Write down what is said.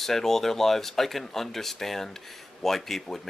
Said all their lives, I can understand why people would